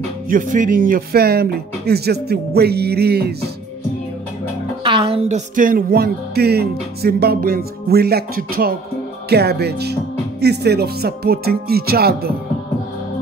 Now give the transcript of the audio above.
You're feeding your family. It's just the way it is. I understand one thing, Zimbabweans, we like to talk garbage instead of supporting each other.